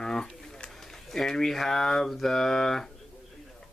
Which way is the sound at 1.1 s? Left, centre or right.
Centre.